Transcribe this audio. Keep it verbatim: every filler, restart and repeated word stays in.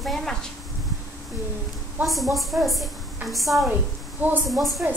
Very much. Um, what's the most favorite? I'm sorry. Who's the most favorite?